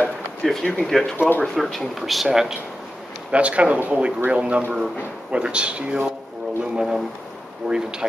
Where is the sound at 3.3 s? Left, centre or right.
Right.